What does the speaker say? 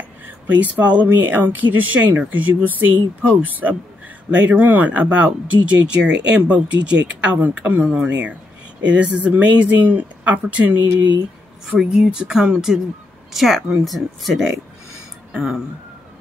Please follow me on Keita Shaner, because you will see posts later on about DJ Jerry and both DJ Calvin coming on air. This is an amazing opportunity for you to come into the chat room today.